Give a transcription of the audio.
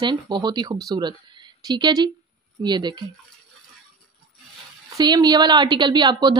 बहुत ही खूबसूरत, ठीक है जी। ये देखें सेम ये वाला आर्टिकल भी आपको।